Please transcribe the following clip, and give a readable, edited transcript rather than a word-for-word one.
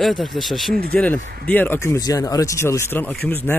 Evet arkadaşlar, şimdi gelelim diğer akümüz, yani aracı çalıştıran akümüz nerede?